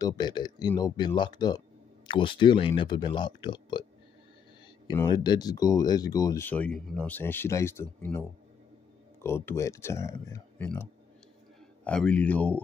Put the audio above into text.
up at that, you know, been locked up. Well, still ain't never been locked up, but, you know, that just goes to show you, you know what I'm saying? Shit I used to, you know, go through at the time, man, you know. I really don't.